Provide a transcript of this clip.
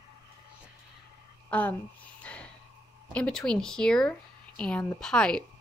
In between here and the pipe,